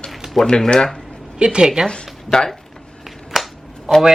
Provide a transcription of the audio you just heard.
บทหนึ่งเลยนะ ฮิตเทคนะ ได้ ออแว